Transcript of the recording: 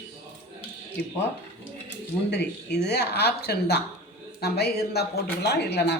இப்போது முந்திரி, இது ஆப்ஷன் தான், நம்ம இருந்தால் போட்டுக்கலாம், இல்லைனா.